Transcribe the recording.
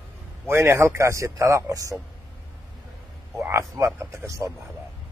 Waa inay halkaasi tala cusub oo caafimaad qabta ka soo baxdaa.